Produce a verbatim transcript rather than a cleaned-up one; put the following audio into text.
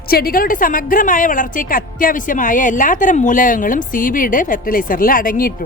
ചെടികളുടെ സമഗ്രമായ വളർച്ചയ്ക്ക് അത്യാവശ്യമായ എല്ലാത്തരം മൂലകങ്ങളും സീവീഡ് ഫെർട്ടിലൈസറിൽ അടങ്ങിയിട്ടുണ്ട്.